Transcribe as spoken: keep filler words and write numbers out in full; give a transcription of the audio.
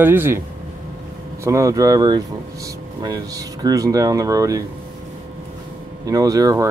That easy. So now the driver, he's, when he's cruising down the road, he, he knows air horn.